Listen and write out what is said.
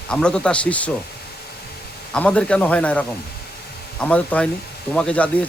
আমরা তো তার শিষ্য, আমাদের কেন হয় না এরকম? আমাদের তো হয়নি। তোমাকে যা দিয়ে।